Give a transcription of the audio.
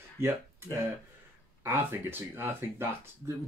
Yep. Yeah. I think that.